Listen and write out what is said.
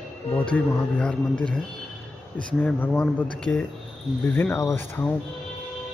बौद्ध महाविहार मंदिर है। इसमें भगवान बुद्ध के विभिन्न अवस्थाओं।